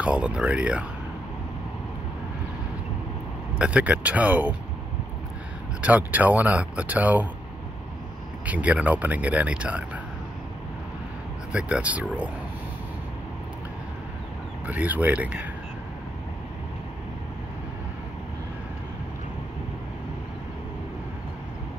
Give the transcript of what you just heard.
Called on the radio. I think a tug towing a tow can get an opening at any time. I think that's the rule. But he's waiting.